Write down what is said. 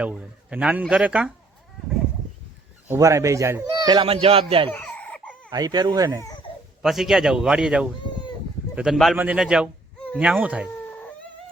જવું છે તો નાની ઘરે કાં ઉભા રહે બે ચાલ. પેલા મને જવાબ દે હાલ. આ પહેરવું છે ને, પછી ક્યાં જવું? વાડીએ જવું? તો તને બાલ મંદિર ન જવું? ત્યાં શું થાય?